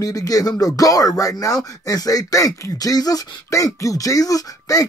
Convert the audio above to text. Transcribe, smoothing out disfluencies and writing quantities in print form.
Need to give him the glory right now and say, thank you, Jesus. Thank you, Jesus. Thank